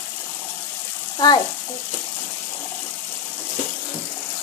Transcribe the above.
Ai.